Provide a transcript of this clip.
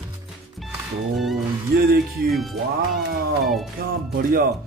तो ये देखिए, वाह क्या बढ़िया।